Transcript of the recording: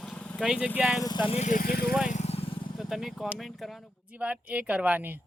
કઈ જગ્યાએ આવેલું તમે દેખેલું હોય તો તમે કોમેન્ટ કરવાનું. બીજી વાત એ કરવાની.